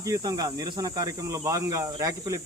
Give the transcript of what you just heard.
శాంతియుతంగా నిరసన కార్యక్రమంలో భాగంగా రేకపల్లి.